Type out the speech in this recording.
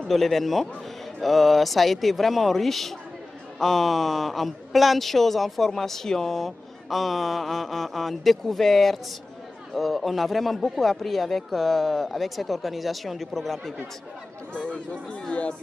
De l'événement. Ça a été vraiment riche en plein de choses, en formation, en découverte. On a vraiment beaucoup appris avec cette organisation du programme Pépite. Aujourd'hui, il y a